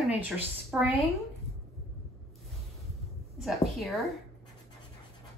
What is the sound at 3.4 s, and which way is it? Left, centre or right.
Speech, centre.